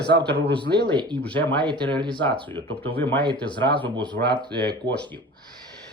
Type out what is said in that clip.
Завтра розлили і вже маєте реалізацію. Тобто ви маєте зразу возврат коштів.